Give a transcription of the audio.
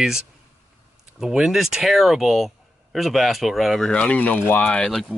The wind is terrible. There's a bass boat right over here. I don't even know why. Like,